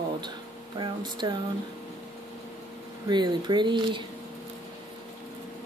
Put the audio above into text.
Brownstone. Really pretty.